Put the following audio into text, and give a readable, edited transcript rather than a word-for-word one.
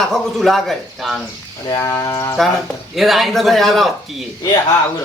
નાખો કુછું લાગે. તાણ. અરે આ તાણ. એ રાઈન તમે હાલો. એ હા, આવું.